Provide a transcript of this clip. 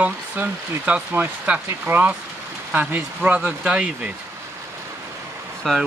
Johnson, who does my static grass, and his brother David. So